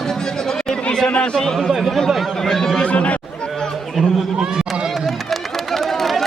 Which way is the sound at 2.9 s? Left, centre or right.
Left.